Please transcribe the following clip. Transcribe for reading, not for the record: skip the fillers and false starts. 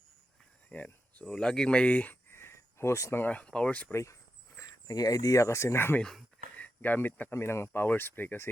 Yan. So laging may hose ng power spray. Naging idea kasi namin, gamit na kami ng power spray kasi.